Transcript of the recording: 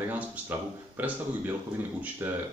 Vegánsku stravu predstavujú bielkoviny určité.